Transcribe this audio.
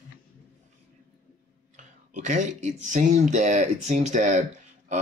Okay, it seems that.